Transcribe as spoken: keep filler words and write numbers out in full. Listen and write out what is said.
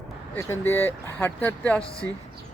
এখান দিয়ে হাঁটতে হাঁটতে আসছি।